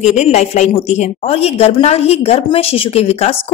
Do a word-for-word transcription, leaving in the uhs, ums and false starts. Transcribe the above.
के लिए लाइफलाइन होती है और ये गर्भनाल ही गर्भ में शिशु के विकास को।